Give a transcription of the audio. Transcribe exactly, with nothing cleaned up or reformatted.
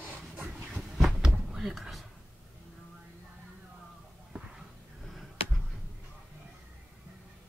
What a girl.